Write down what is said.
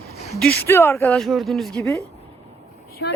Düştü arkadaş gördüğünüz gibi.